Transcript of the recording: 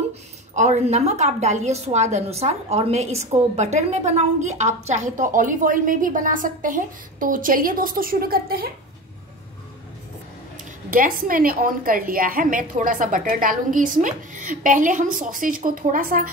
और नमक आप डालिए स्वाद अनुसार। और मैं इसको बटर में बनाऊंगी, आप चाहे तो ऑलिव ऑयल में भी बना सकते हैं। तो चलिए दोस्तों शुरू करते हैं। गैस मैंने ऑन कर लिया है, मैं थोड़ा सा बटर डालूंगी इसमें। पहले हम सॉसेज को थोड़ा सा